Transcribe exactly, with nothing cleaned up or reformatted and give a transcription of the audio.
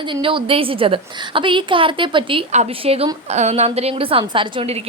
ജിന്റോ ഉദ്ദേശിച്ചത്. അപ്പോൾ ഈ കാര്യത്തെപ്പറ്റി അഭിഷേകും നന്ദനയും കൂടി സംസാരിച്ചുകൊണ്ടിരിക്കുക.